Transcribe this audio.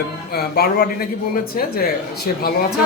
বারোয়ারি নাকি বলেছে যে সে ভালো আছে।